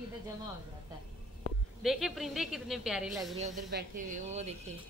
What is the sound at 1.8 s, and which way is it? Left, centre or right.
A woman's voice, centre.